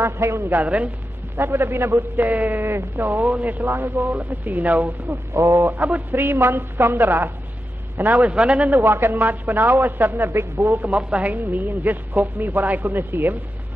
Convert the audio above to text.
Last Highland gathering. That would have been about, no, not so long ago, let me see now. Oh, about 3 months come the rasps. And I was running in the walking match when all of a sudden a big bull come up behind me and just caught me where I couldn't see him.